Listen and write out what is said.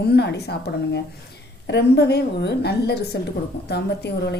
முன்னாடி சாப்பிடணுங்க. ரொம்பவே ஒரு நல்ல ரிசல்ட் கொடுக்கும். தாம்பத்திய உறவில்.